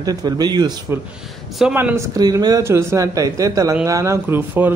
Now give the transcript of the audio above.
It will be useful. So మనం screen మీద చూసినట్టయితే తెలంగాణ గ్రూప్ 4.